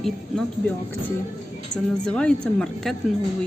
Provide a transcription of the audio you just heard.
І на тобі акції. Це називається маркетинговий.